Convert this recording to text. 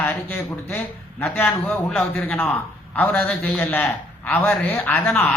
அறிக்கையை கொடுத்து நெத்தன்யாகுவை உள்ளே வச்சிருக்கணும். அவர் அதை செய்யலை. அவர் அதனால்.